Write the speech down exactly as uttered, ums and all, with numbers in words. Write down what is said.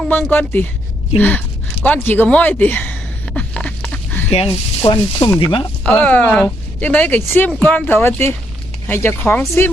เบิ่งก่อนติ กิน ก่อนขี่กระม้อยติ แกงก้อนซุ่มที่มา เออจังไดก็ซิมก่อนเถอะว่าติ ให้เจ้าของซิม.